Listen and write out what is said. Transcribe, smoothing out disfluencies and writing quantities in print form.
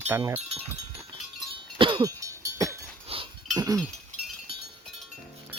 ตันครับ